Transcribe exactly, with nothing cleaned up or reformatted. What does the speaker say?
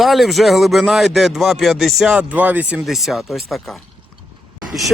Далі вже глибина йде два п'ятдесят, два вісімдесят. Ось така. І ще